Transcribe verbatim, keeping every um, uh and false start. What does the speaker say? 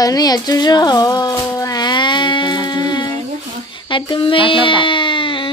Nó giờ chú rồi à à tụi mẹ.